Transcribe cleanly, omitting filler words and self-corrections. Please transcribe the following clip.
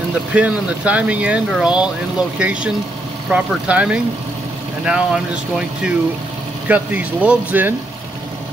And the pin and the timing end are all in location, proper timing. And now I'm just going to cut these lobes in.